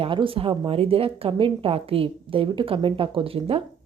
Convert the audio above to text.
ಯಾರೂ ಸಹ ಮರಿದಿರ ಕಮೆಂಟ್ ಹಾಕಿ. ದಯವಿಟ್ಟು ಕಮೆಂಟ್ ಹಾಕೋದ್ರಿಂದ.